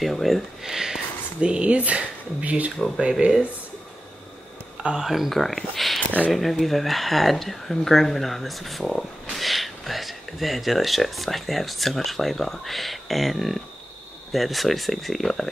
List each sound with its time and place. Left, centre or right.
0.0 s speech: centre
0.7 s speech: centre
1.4 s speech: right
5.0 s speech: centre